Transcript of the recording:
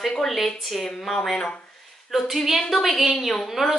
Con leche, más o menos. Lo estoy viendo pequeño, no lo